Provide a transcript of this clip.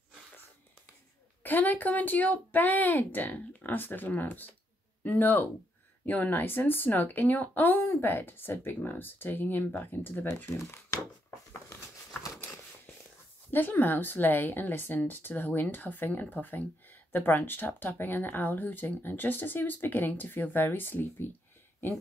"Can I come into your bed?" asked Little Mouse. "No, you're nice and snug in your own bed," said Big Mouse, taking him back into the bedroom. Little Mouse lay and listened to the wind huffing and puffing, the branch tap-tapping and the owl hooting, and just as he was beginning to feel very sleepy, in